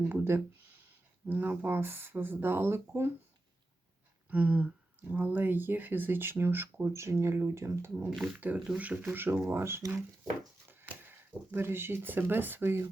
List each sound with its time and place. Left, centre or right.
0.1 s speech: right
4.3 s speech: right
8.2 s speech: right
10.7 s a sound: right
11.5 s speech: right